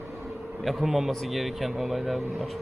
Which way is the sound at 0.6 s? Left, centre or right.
Centre.